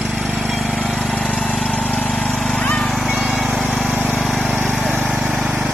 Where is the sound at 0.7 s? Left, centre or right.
Centre.